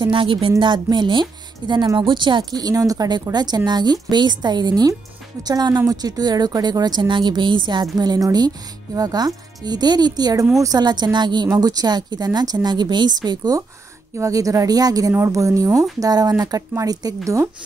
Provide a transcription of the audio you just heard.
ಚೆನ್ನಾಗಿ ಬೆಂದಾದಮೇಲೆ ಇದನ್ನು ಮಗುಚಿ ಹಾಕಿ ಇನ್ನೊಂದು ಕಡೆ ಕೂಡ ಚೆನ್ನಾಗಿ ಬೇಯಿಸ್ತಾ ಇದ್ದೀನಿ. ಮುಚ್ಚಳವನ್ನು ಮುಚ್ಚಿಟ್ಟು ಎರಡು ಕಡೆ ಕೂಡ ಚೆನ್ನಾಗಿ ಬೇಯಿಸಿ ಆದಮೇಲೆ ನೋಡಿ, ಇವಾಗ ಇದೇ ರೀತಿ 2-3 ಸಲ ಚೆನ್ನಾಗಿ ಮಗುಚಿ ಹಾಕಿ ಇದನ್ನು ಚೆನ್ನಾಗಿ ಬೇಯಿಸಬೇಕು. ಇವಾಗ ಇದು ರೆಡಿಯಾಗಿದೆ, ನೋಡ್ಬೋದು ನೀವು. ದಾರವನ್ನು ಕಟ್ ಮಾಡಿ ತೆಗೆದು.